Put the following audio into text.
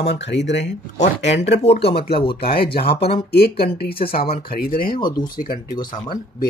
सामान खरीद रहे हैं, और एंट्रपोर्ट का मतलब होता है जहां पर हम एक कंट्री से सामान खरीद रहे हैं और दूसरी कंट्री को सामान बेच।